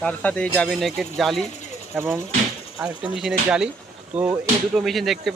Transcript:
তার সাথেই যাবে নেকেট জালি এবং আরেকটা মেশিনের জালি। তো এই দুটো মেশিন দেখতে।